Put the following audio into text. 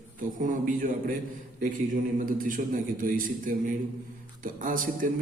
તો ખૂણો બીજો આપણે રેખિક જોડની મદદથી શોધી નાખીએ તો એ 70 મળ્યું. તો આ 70.